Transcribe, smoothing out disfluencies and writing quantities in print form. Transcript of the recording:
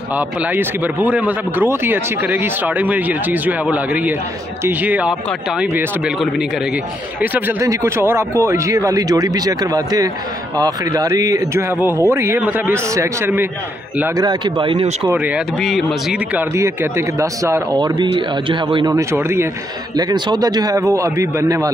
पलाई इसकी भरपूर है, मतलब ग्रोथ ही अच्छी करेगी। स्टार्टिंग में ये चीज़ जो है वो लग रही है कि ये आपका टाइम वेस्ट बिल्कुल भी नहीं करेगी। इस तरफ चलते हैं जी, कुछ और आपको ये वाली जोड़ी भी चेक करवाते हैं। ख़रीदारी जो है वो हो रही है, मतलब इस सेक्शन में लग रहा है कि भाई ने उसको रियायत भी मज़ीद कर दी है। कहते हैं कि 10,000 और भी जो है वो इन्होंने छोड़ दिए हैं, लेकिन सौदा जो है वो अभी बनने वाला।